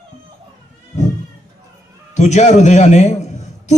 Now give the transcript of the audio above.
तुझ्या हृदयाने.